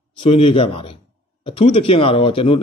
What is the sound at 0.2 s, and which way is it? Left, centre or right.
A man's voice, left.